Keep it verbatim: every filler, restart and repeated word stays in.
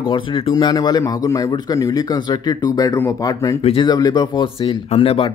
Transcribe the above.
Gaur city to में आने वाले महागुन माईवुड्स का newly constructed two bedroom apartment which is available for sale। हमने।